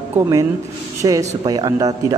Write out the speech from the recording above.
komen, share supaya anda tidak